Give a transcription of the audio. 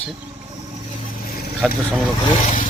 খাদ্য সংগ্রহ করে।